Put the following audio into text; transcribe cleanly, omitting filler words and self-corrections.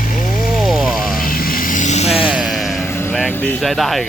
โอ้ แม่ แรงดีใช้ได้